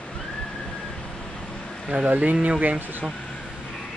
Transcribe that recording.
Jeg laver lige New Games og så.